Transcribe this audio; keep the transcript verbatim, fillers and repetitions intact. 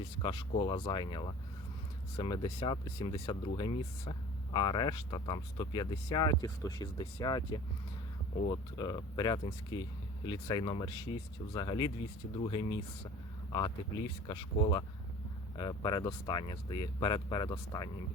Сільська школа зайняла сімдесят, сімдесят друге місце, а решта там сто п'ятдесят, сто шістдесят. От, е, Пирятинський ліцей номер шість взагалі двісті друге місце, а Теплівська школа е, передостаннє, здає, передпередостаннє місце.